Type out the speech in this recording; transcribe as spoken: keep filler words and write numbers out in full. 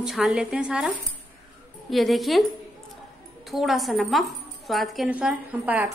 छान लेते हैं सारा। ये देखिए, थोड़ा सा नमक स्वाद के अनुसार हम पराठों।